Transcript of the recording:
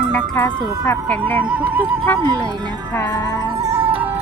นะคะ สุขภาพแข็งแรงทุกๆท่านเลยนะคะ